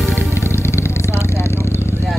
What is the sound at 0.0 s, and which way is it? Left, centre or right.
Vehicle, left.